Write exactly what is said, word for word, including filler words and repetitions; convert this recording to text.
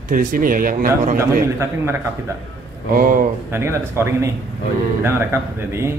Dari sini ya yang enam orang itu ya? Nggak memilih, tapi merekap kita. Oh. Nah, ini kan ada scoring nih. Oh, iya. Kita ngerekap jadi.